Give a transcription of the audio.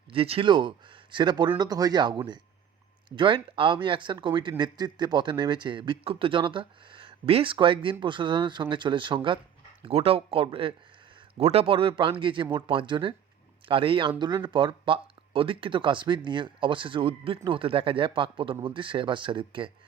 যে ছিল সেটা পরিণত হয়ে যায় আগুনে। জয়েন্ট আওয়ামী অ্যাকশন কমিটির নেতৃত্বে পথে নেমেছে বিক্ষুব্ধ জনতা। বেশ কয়েকদিন প্রশাসনের সঙ্গে চলে সংঘাত। গোটা পর্বে প্রাণ গিয়েছে মোট 5 জনের। আর এই আন্দোলনের পর অধিকৃত কাশ্মীর নিয়ে অবশেষে উদ্বিগ্ন হতে দেখা যায় পাক প্রধানমন্ত্রী শেহবাজ শরীফকে।